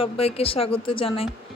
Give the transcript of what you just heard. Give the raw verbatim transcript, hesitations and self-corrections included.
সবাইকে স্বাগত জানাই।